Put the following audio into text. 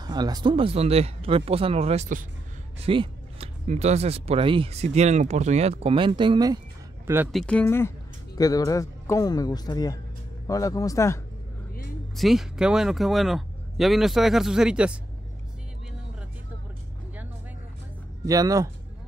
A las tumbas donde reposan los restos, ¿sí? Entonces por ahí, si tienen oportunidad, coméntenme, platíquenme, que de verdad, cómo me gustaría. Hola, ¿cómo está? Bien. Sí, qué bueno, qué bueno. ¿Ya vino usted a dejar sus ceritas? Sí, vine un ratito porque ya no vengo, pues. Ya no.